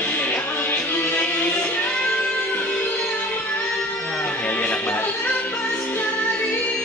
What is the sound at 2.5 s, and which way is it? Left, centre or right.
Music, left.